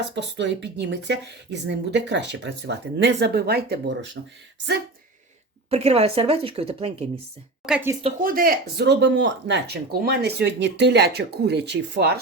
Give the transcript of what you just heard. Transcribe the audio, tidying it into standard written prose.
Постоє, підніметься і з ним буде краще працювати. Не забивайте борошно. Все. Прикриваю серветочкою тепленьке місце. Поки тісто ходить, зробимо начинку. У мене сьогодні телячо-курячий фарш.